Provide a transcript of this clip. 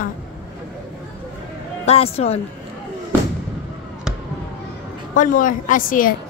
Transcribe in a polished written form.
Last one. One more. I see it.